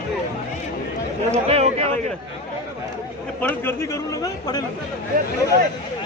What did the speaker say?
Okay okay okay, परत गर्दी करू नका, पडेल.